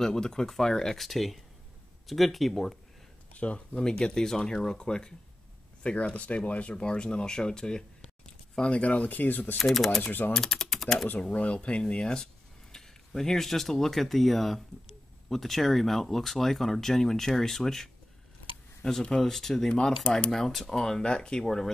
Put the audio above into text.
With the Quickfire XT. It's a good keyboard. So let me get these on here real quick, figure out the stabilizer bars, and then I'll show it to you. Finally got all the keys with the stabilizers on. That was a royal pain in the ass. But here's just a look at the what the Cherry mount looks like on our genuine Cherry switch, as opposed to the modified mount on that keyboard over